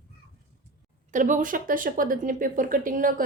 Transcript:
तर बघू शकता अशा पद्धतीने पेपर कटिंग न.